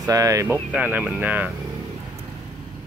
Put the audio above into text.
C bút anh em mình nha.